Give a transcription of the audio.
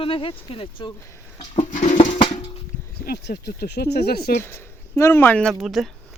Не гички, нічого. Оце тут, що це за сорт? Нормально буде.